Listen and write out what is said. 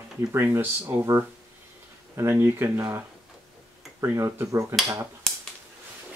You bring this over, and then you can bring out the broken tap.